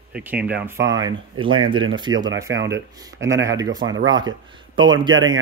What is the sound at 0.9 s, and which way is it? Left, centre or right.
Speech, centre.